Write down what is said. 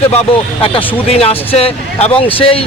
পাবো একটা সুদিন আসছে এবং সেই।